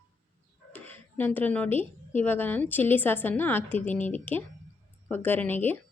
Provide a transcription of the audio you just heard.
ನಂತರ ನೋಡಿ, ಇವಾಗ ನಾನು ಚಿಲ್ಲಿ ಸಾಸನ್ನು ಹಾಕ್ತಿದ್ದೀನಿ ಇದಕ್ಕೆ ಒಗ್ಗರಣೆಗೆ.